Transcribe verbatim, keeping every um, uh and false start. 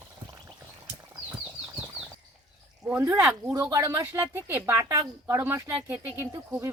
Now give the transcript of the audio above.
বন্ধুরা, গুঁড়ো গরম মশলা থেকে বাটা গরম মশলা খেতে কিন্তু খুবই।